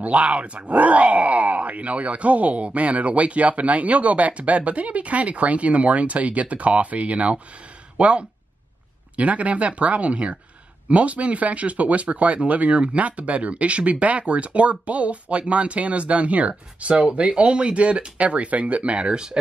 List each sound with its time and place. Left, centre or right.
0.0 s speech: right